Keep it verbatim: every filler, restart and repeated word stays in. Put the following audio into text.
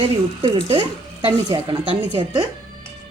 விட்டுக்கிட்டு தண்ணி சேர்க்கணும். தண்ணி சேர்த்து.